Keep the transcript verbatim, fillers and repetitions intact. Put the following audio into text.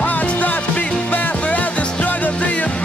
Heart starts beating faster as you struggle to your